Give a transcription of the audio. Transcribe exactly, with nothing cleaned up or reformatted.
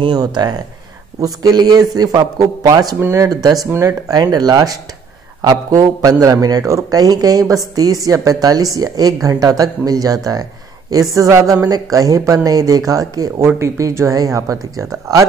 होता है। उसके लिए सिर्फ आपको पाँच मिनट, दस minute and last आपको पंद्रह मिनट और कहीं कहीं बस तीस या पैंतालीस या एक घंटा तक मिल जाता है। इससे ज़्यादा मैंने कहीं पर नहीं देखा कि O T P जो है यहाँ पर दिख जाता है। और।